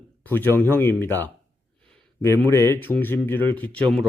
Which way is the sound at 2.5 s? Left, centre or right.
Centre.